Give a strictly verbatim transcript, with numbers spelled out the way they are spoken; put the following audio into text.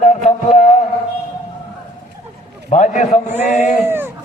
संपला, भाजी संपली.